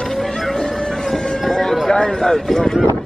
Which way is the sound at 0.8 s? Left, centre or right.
Centre.